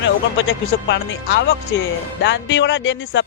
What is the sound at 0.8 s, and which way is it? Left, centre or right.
Speech, left.